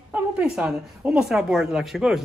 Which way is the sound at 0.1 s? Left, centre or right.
Centre.